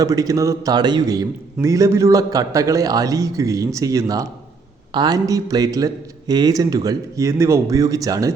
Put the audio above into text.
പിടിക്കുന്നത് തടയുകയും നിലവിലുള്ള കട്ടകളെ അലിയിക്കുകയും ചെയ്യുന്ന ആന്റി പ്ലേറ്റ്ലെറ്റ് ഏജന്റുകൾ എന്നിവ ഉപയോഗിച്ചാണ്.